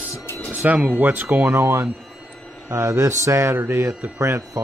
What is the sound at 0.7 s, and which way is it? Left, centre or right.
Speech, right.